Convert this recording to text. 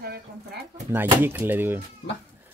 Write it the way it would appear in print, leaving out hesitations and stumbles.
Nayik, le digo yo. Va.